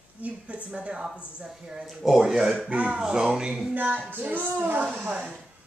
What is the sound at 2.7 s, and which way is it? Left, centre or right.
Speech, right.